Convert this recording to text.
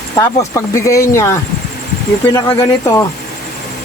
Tapos pagbigay niya, yung pinaka ganito,